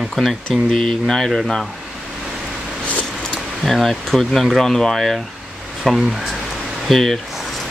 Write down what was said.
I'm connecting the igniter now, and I put the ground wire from here.